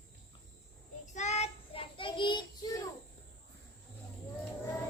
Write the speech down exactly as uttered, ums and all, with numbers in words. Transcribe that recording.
एक साथ राष्ट्रगीत शुरू.